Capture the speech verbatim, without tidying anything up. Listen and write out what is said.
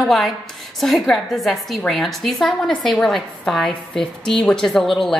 Why. So I grabbed the Zesty Ranch. These I wanna say were like five fifty, which is a little less.